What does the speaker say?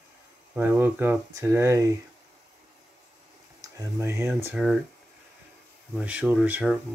But I woke up today and my hands hurt, and my shoulders hurt.